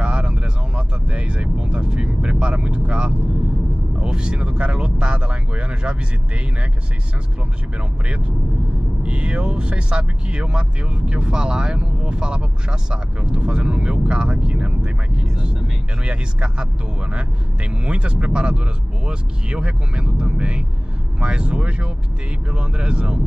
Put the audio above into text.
Cara, Andrezão nota 10 aí, ponta firme, prepara muito carro. A oficina do cara é lotada lá em Goiânia, eu já visitei, né, que é 600 km de Ribeirão Preto. E vocês sabem que eu, Matheus, o que eu falar, eu não vou falar pra puxar saco. Eu tô fazendo no meu carro aqui, né, não tem mais que isso. Exatamente. Eu não ia arriscar à toa, né? Tem muitas preparadoras boas que eu recomendo também, mas hoje eu optei pelo Andrezão.